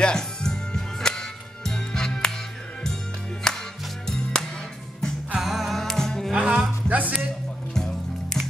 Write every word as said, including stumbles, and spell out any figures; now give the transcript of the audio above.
Yes. Uh-huh. That's it.